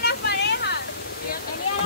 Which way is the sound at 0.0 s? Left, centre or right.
Left.